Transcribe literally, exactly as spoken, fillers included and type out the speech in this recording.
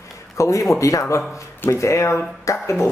Không hít một tí nào thôi. Mình sẽ cắt cái bộ.